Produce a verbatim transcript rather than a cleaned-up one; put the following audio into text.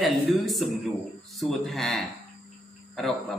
តែឮសំណួរសួរថារក